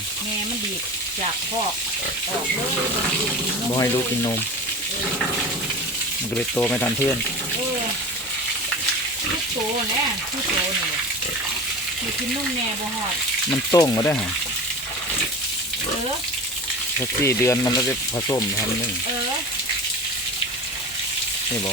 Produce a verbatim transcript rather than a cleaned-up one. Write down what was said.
แม่มันดีดจากคอกออกเลยบ่ให้ลูกกินนม บ่ให้ลูกกินนม มันก็เลยโตไม่ทันเพื่อน เออทุกโตแน่ทุกโตนี่แหละลูกกินนมแม่บ่ฮอด มันโต้งก็ได้ฮะ เออ ถ้าสี่เดือนมันแล้วจะผสมทำหนึ่ง เออ นี่บอก